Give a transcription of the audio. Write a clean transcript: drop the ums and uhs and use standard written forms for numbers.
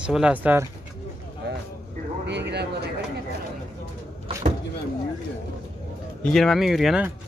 Bilasizlar. 20 ming yurgan a?